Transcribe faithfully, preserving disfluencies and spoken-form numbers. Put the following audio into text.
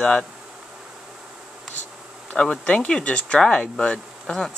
That. Just, I would think you'd just drag, but it doesn't.